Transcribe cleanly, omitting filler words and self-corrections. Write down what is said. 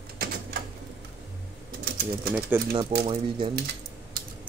Ayan, connected na po mga kaibigan.